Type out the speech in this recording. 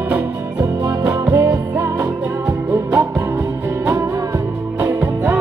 Semua tak bisa kau ungkapkan.